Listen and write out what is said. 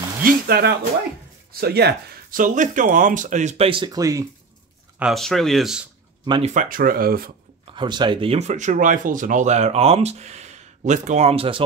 Yeet that out of the way. So yeah, so Lithgow Arms is basically Australia's manufacturer of, I would say, the infantry rifles and all their arms. Lithgow Arms has